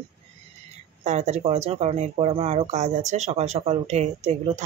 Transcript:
তাড়াতাড়ি করার জন্য, কারণ এরপর আমার আরও কাজ আছে। সকাল সকাল উঠে তো এগুলো।